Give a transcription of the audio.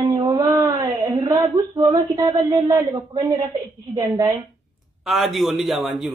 Homaa hin raagus, homaa kitaaba illee laalle, bakkuma inni rafe itti fidan daa'ima. Aadii wanni jaamaan jiru.